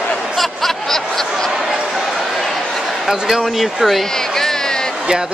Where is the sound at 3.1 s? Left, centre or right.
Centre.